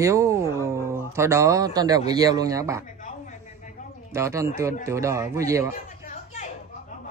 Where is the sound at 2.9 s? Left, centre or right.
Left.